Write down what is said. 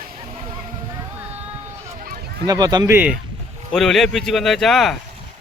என்னப்பா தம்பி, ஒரு வழியாக பீச்சுக்கு வந்தாச்சா?